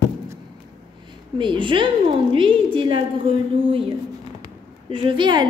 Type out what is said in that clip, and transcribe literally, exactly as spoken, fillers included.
Mais je m'ennuie, dit la grenouille. Je vais aller.